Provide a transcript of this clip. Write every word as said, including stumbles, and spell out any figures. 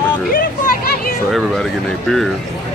Beautiful, I got you. So everybody getting their beer.